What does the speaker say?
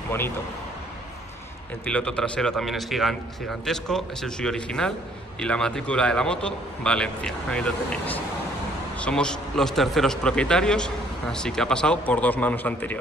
Bonito. El piloto trasero también es gigantesco, es el suyo original. Y la matrícula de la moto, Valencia, ahí lo tenéis. Somos los terceros propietarios, así que ha pasado por dos manos anteriores.